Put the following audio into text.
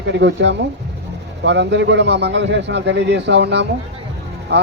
ఇక్కడికి వచ్చాము. వారందరికీ కూడా మా మంగళ శాసనాలు తెలియజేస్తూ ఉన్నాము.